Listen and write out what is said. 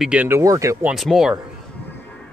Begin to work it once more.